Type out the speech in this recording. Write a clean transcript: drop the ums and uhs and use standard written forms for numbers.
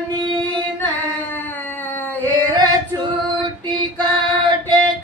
नींद, छुट्टी काटे।